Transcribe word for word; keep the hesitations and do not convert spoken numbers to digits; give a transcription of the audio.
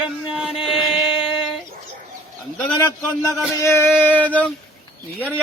ഞാനേ. അന്തകനെ കൊന്ന കഥയേതും നീ.